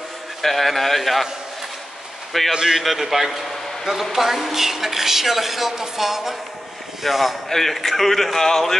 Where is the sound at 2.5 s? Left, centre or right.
Right.